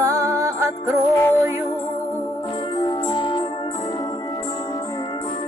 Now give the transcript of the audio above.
Открою.